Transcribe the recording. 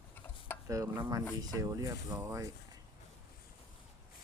เติมน้ำมันดีเซลเรียบร้อย